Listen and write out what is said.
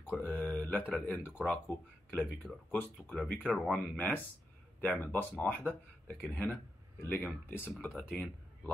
Lateral end coracoclavicular. Costoclavicular one mass تعمل بصمة واحدة، لكن هنا ال ligament بتقسم قطعتين.